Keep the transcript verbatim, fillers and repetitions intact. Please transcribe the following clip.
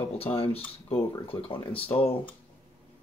Couple times, go over and click on install.